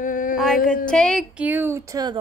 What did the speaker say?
I could take you to the